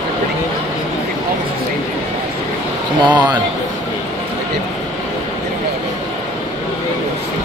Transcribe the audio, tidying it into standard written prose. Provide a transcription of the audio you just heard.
Come on.